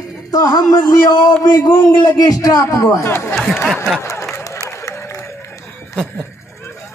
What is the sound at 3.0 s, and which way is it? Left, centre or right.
Speech, left.